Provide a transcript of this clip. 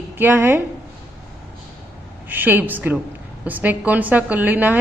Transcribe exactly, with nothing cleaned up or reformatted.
क्या है? Shapes group, उसमें कौन सा लेना है?